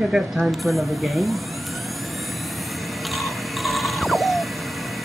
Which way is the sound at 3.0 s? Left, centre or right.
Centre.